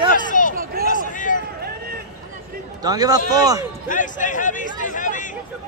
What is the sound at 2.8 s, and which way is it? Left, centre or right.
Speech, centre.